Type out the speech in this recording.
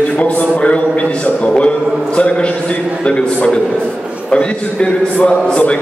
Боксом провел 52 боя, в 46 добился победы. Победитель первенства.